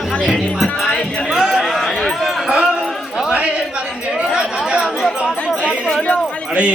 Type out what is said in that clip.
મેળી માતા આઈ. ભાઈ, મારી મેળી.